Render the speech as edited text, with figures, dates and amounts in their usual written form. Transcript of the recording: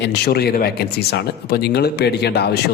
Ensure ചെയ്ത vacancies ആണ്. അപ്പോൾ നിങ്ങൾ പേടിക്കേണ്ട ആവശ്യം.